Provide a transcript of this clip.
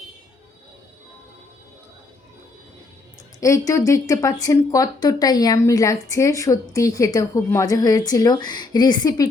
এই তো দেখতে পাচ্ছেন কতটা ইয়াম্মি লাগছে, সত্যি খেতে খুব মজা হয়েছিল। রেসিপি।